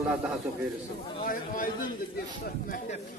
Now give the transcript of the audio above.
Daha çox verilsin. Aydındır, deputat məktəb.